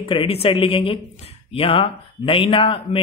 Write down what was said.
Credit side लिखेंगे। यहाँ नैना में।